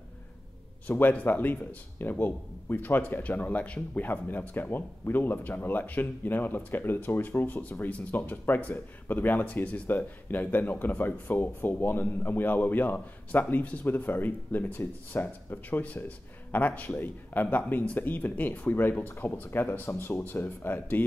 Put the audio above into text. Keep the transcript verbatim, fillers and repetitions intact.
So where does that leave us? You know, well, we've tried to get a general election. We haven't been able to get one. We'd all love a general election. You know, I'd love to get rid of the Tories for all sorts of reasons, not just Brexit. But the reality is, is that, you know, they're not gonna vote for, for one, and, and we are where we are. So that leaves us with a very limited set of choices. And actually, um, that means that even if we were able to cobble together some sort of uh, deal,